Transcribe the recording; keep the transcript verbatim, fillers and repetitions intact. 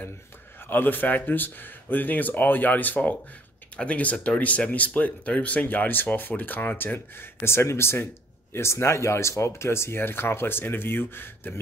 Other factors, or do you think it's all Yachty's fault? I think it's a thirty seventy split. thirty percent Yachty's fault for the content, and seventy percent it's not Yachty's fault because he had a complex interview. The